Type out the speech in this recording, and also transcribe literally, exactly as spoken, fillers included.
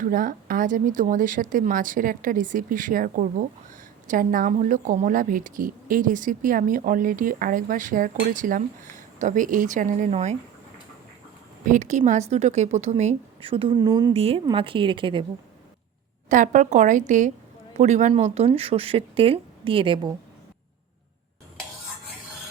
বন্ধুরা, আজ আমি তোমাদের সাথে মাছের একটা রেসিপি শেয়ার করব, যার নাম হলো কমলা ভেটকি। এই রেসিপি আমি অলরেডি আরেকবার শেয়ার করেছিলাম, তবে এই চ্যানেলে নয়। ভেটকি মাছ দুটোকে প্রথমে শুধু নুন দিয়ে মাখিয়ে রেখে দেব। তারপর কড়াইতে পরিমাণ মতন সর্ষের তেল দিয়ে দেব।